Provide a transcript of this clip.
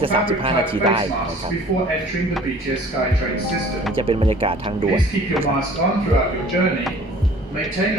จะ 35 นาทีได้นะครับ Before entering the BTS SkyTrain system. นี่จะเป็นบรรยากาศทางด่วน Please keep your mask on throughout your journey. Maintain